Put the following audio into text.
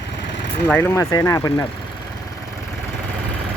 ไหลลงมาใส่หน้าเพิ่นครับ